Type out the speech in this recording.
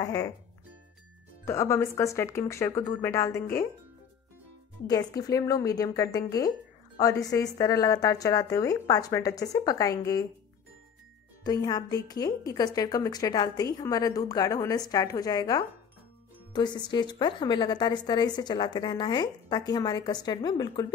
है। तो अब हम इस कस्टर्ड के मिक्सचर को दूध में डाल देंगे। गैस की flame low medium कर देंगे और इसे इस तरह लगातार चलाते हुए 5 मिनट अच्छे से पकाएंगे। तो यहाँ आप देखिए कि कस्टर्ड का मिक्सचर डालते ही हमारा दूध गाढ़ा होना स्टार्ट हो जाएगा। तो इस स्टेज पर हमें लगातार इस तरह इसे चलाते रहना है ताकि हमारे कस्टर्ड में बिल्कुल भी